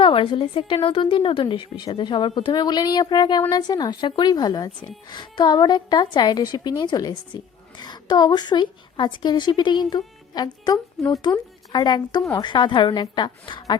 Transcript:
আবার চলে এসেছি একটা নতুন দিন নতুন রেসিপির সাথে। সবার প্রথমে বলে নিই আপনারা কেমন আছেন, আশা করি ভালো আছেন। তো আবার একটা চায়ের রেসিপি নিয়ে চলে এসেছি। তো অবশ্যই আজকের রেসিপিটা কিন্তু একদম নতুন আর একদম অসাধারণ একটা, আর